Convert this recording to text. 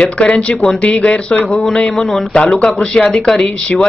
शेतकऱ्यांची कोणतीही गैरसोय होऊ नये म्हणून तालुका कृषी अधिकारी शिवाजी.